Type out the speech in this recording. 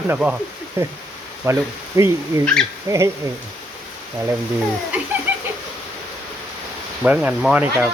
ນະບໍ່ ວ່າລູก อุ้ย อุ้ย เฮ้ย เฮ้ย อารมณ์ดี เบิ่งอันหมอนี่ก็